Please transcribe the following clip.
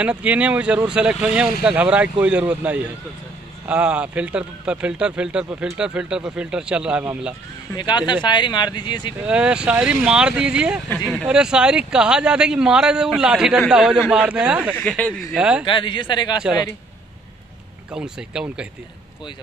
मेहनत की नहीं, वो जरूर सेलेक्ट हुई है, उनका घबराए की कोई ज़रूरत नहीं है। हाँ, फिल्टर पर फिल्टर, फिल्टर पर फिल्टर, फिल्टर पर फिल्टर चल रहा है मामला। एक आध सर शायरी मार दीजिए इसी पे। शायरी मार दीजिए। अरे शायरी कहा जाता है कि मारा जाए वो लाठी डंडा हो जो मार दे यार। कह दीजिए सर एक आध शायरी। कौन से कौन कहती है? कोई।